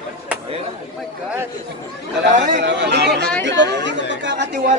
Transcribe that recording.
Oh my God. Salamat, salamat. Di ko pagkakatiwala.